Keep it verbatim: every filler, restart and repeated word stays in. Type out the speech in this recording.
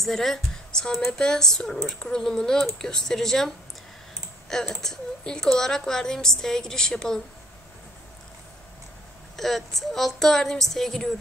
Sizlere S A M P Server kurulumunu göstereceğim. Evet, ilk olarak verdiğim siteye giriş yapalım. Evet, altta verdiğim siteye giriyoruz.